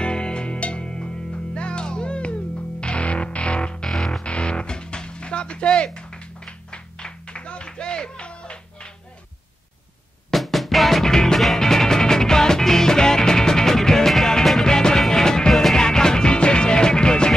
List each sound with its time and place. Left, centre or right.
0.0 s music: left
3.9 s music: centre
4.2 s music: left
10.3 s music: centre